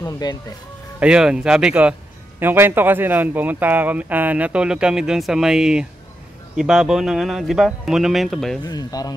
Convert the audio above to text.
Mong 20. Ayun, sabi ko, yung kwento kasi noon, pumunta kami, natulog kami doon sa may ibabaw ng ano, di ba? Monumento ba yun? Parang.